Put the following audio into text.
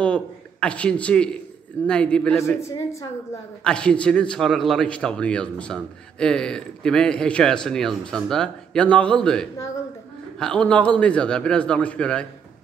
O əkinçi nə idi belə bir Əkinçinin çarıqları. Əkinçinin çarıqları kitabını yazmısan. Demək hekayəsini yazmısan da. Ya nağıldır? Nağıldır. Hə, o nağıl necədir? Biraz danış görək.